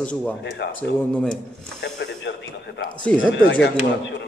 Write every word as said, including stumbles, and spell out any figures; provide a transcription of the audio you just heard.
Sua, Esatto. Secondo me. Sempre del giardino si tratta. Sì, sempre del giardino.